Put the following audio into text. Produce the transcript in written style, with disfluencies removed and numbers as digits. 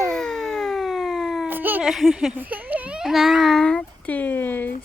하나, 둘.